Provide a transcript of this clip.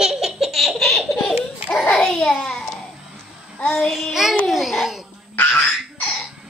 Oh yeah. Oh yeah.